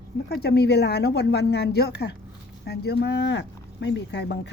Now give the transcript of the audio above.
ไม่ค่อยจะมีเวลาเนาะวันๆงานเยอะค่ะ งานเยอะมาก ไม่มีใครบังคับ